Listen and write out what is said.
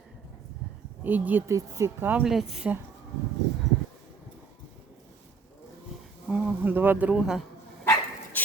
І діти цікавляться. О, два друга.